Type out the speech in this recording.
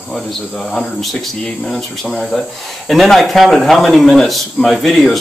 What is it, 168 minutes or something like that? And then I counted how many minutes my videos